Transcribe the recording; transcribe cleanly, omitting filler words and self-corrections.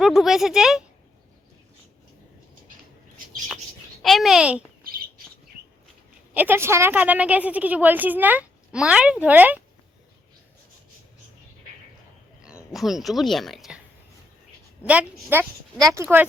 পুরো ডুবে এসেছে। এই মেয়ে, এ তোর ছানা কাদা মেখে এসেছে, কিছু বলছিস না? মার ধরে। ঘুমচু বুড়ি আমার। দেখ দেখ দেখ কি করে।